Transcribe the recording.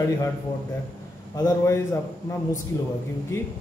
Study hard for that, otherwise अपना मुश्किल होगा, क्योंकि।